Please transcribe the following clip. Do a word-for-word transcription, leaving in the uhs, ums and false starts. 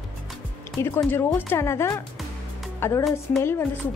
இது கொஞ்சம் ரோஸ்ட் ஆனால் தான் அதோட ஸ்மெல் வந்து சூப்பர்.